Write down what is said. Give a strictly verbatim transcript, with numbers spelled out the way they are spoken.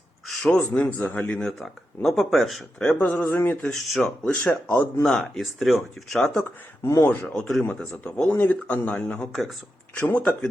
Що з ним взагалі не так? Ну, по-перше, треба зрозуміти, що лише одна із трьох дівчаток може отримати задоволення від анального кексу. Чому так?